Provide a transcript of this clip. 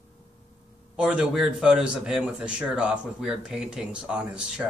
Or the weird photos of him with his shirt off with weird paintings on his chest.